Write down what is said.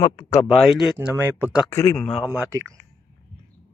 Pagka-violet na may pagka-cream mga kamatik.